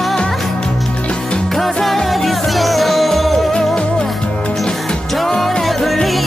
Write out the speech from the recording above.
'Cause I love you so. Don't ever leave.